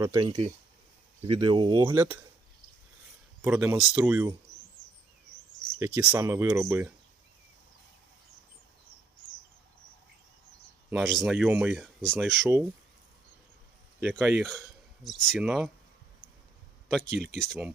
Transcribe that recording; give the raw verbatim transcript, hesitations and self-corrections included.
Коротенький відеоогляд. Продемонструю, які саме вироби наш знайомий знайшов, яка їх ціна та кількість вам.